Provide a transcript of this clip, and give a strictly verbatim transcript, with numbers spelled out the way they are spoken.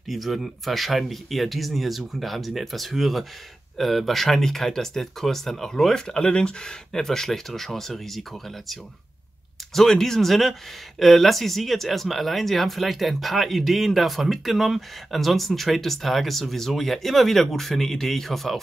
Die würden wahrscheinlich eher diesen hier suchen. Da haben sie eine etwas höhere äh, Wahrscheinlichkeit, dass der Kurs dann auch läuft. Allerdings eine etwas schlechtere Chance-Risikorelation. So, in diesem Sinne äh, lasse ich Sie jetzt erstmal allein. Sie haben vielleicht ein paar Ideen davon mitgenommen. Ansonsten Trade des Tages sowieso ja immer wieder gut für eine Idee. Ich hoffe auch.